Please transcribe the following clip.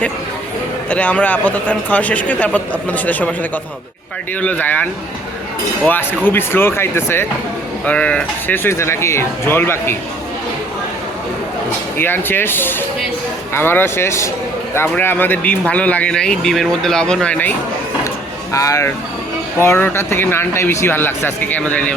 তাহলে আমরা আপাতত এখন খাওয়া শেষ করি, তারপর আপনাদের সাথে সবার সাথে কথা হবে। পার্টি হলো জায়ান, ও আজকে খুবই স্লো খাইতেছে। আর শেষ হয়েছে নাকি ঝোল বাকি? ইয়ান শেষ, আমারও শেষ। তা আমরা আমাদের ডিম ভালো লাগে নাই, ডিমের মধ্যে লবণ হয় নাই। আর পরোটা থেকে নানটাই বেশি ভালো লাগছে আজকে, কেন জানি।